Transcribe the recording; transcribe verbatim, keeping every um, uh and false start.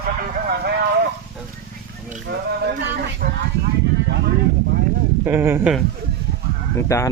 หลวงตา